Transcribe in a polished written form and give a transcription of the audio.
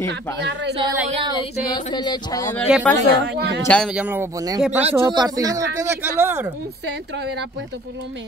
Papi, arregló. Se le echa de ver. ¿Qué pasó? Ya me lo voy a poner. ¿Qué pasó, papi? No te da calor. Un centro hubiera puesto por lo menos.